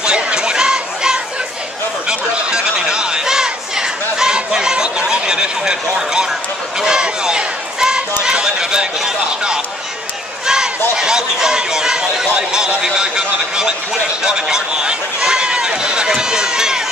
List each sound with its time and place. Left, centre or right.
0.0 s a sound: centre
2.0 s chatter: centre
6.8 s a sound: centre
10.4 s run: centre
14.2 s speech: centre
15.2 s run: right